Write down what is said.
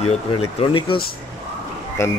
Y otros electrónicos. También.